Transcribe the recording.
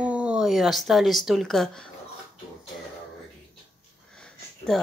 Ой, остались только... Кто-то говорит. Да.